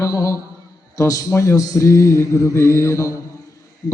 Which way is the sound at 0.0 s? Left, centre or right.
Left.